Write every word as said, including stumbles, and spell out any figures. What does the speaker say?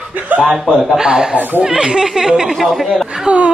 การเปิดกระเป๋าของผู้อื่นโดยที่เขาไม่ได้